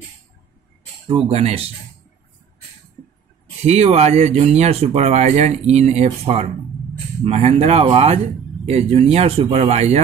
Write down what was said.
To Ganesh. He was a junior supervisor in a firm. Mahendra was a junior supervisor.